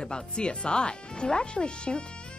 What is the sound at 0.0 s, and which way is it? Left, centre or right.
A woman's voice, left.